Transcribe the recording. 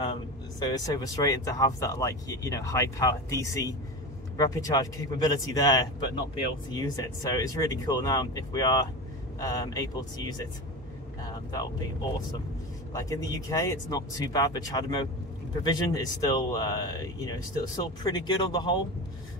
So it's so frustrating to have that, like, you know, high power DC rapid charge capability there, but not be able to use it. So it's really cool now if we are able to use it. That would be awesome. Like in the UK, it's not too bad. The CHAdeMO provision is still, you know, still pretty good on the whole.